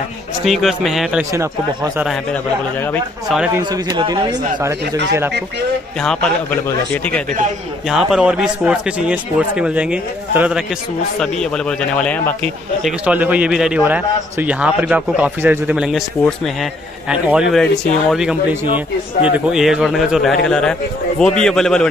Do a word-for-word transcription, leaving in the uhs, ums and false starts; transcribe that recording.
Sneakers में है collection आपको बहुत सारा यहाँ पे अवेलेबल हो जाएगा भाई। साढ़े तीन सौ की सेल होती है ना भैया, साढ़े तीन सौ की सेल आपको यहाँ पर अवेलेबल हो जाती है, ठीक है। देखो यहाँ पर और भी स्पोर्ट्स के चाहिए, स्पोर्ट्स के मिल जाएंगे, तरह तरह के शूज़ सभी अवेलेबल हो जाने वाले हैं। बाकी एक स्टॉल देखो ये भी रेडी हो रहा है। सो यहाँ पर भी आपको काफ़ी सारे जूते मिलेंगे, स्पोर्ट्स में है एंड और भी वैरायटी चाहिए, और भी कंपनी चाहिए। ये देखो एयर जॉर्डन का जो रेड कलर है वो भी अवेलेबल।